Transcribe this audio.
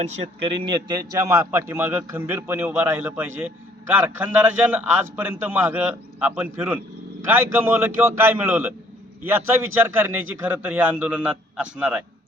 शेतकरी नेत्याच्या पाठीमागं खंबीरपणे उभा राहिलं पाहिजे. कारखानदाराच्या आजपर्यंत मागं आपण फिरून काय कमवलं किंवा काय मिळवलं याचा विचार करण्याची खरं तर ह्या आंदोलनात असणार आहे.